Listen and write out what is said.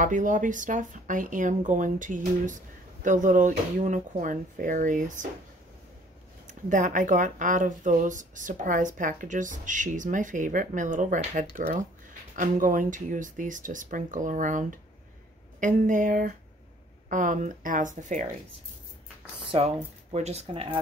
Hobby Lobby stuff, I am going to use the little unicorn fairies that I got out of those surprise packages. She's my favorite, my little redhead girl. I'm going to use these to sprinkle around in there as the fairies. So we're just going to add